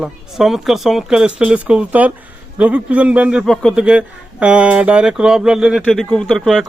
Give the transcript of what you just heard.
চমৎকার চমৎকার স্টাইলিশ কবুতর রফিক পিজন ব্র্যান্ডের পক্ষ থেকে ডাইরেক্ট র ব্লাড লাইনে টেডি কবুতর ক্রয়।